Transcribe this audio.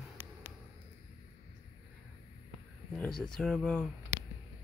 There's the turbo.